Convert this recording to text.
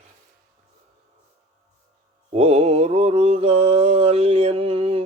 ஓரொரு கால் எம்.